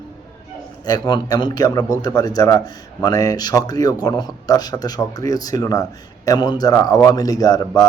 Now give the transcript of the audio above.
এখন এমনকি আমরা বলতে পারি যারা মানে সক্রিয় গণহত্যার সাথে সক্রিয় ছিল না, এমন যারা আওয়ামী লীগার বা